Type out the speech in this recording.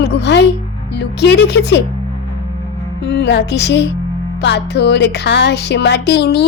গুহায় লুকিয়ে রেখেছে, নাকি সে পাথর ঘাস মাটি নিয়ে?